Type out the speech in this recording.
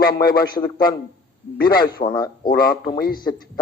Kullanmaya başladıktan bir ay sonra o rahatlamayı hissettikten